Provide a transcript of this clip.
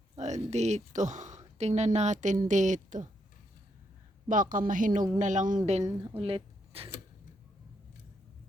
Dito. Tingnan natin dito. Baka mahinog na lang din ulit.